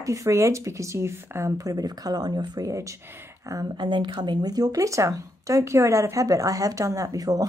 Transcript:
Your free edge, because you've put a bit of colour on your free edge, and then come in with your glitter. Don't cure it out of habit. I have done that before.